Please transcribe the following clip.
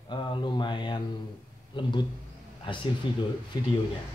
Lumayan lembut hasil videonya.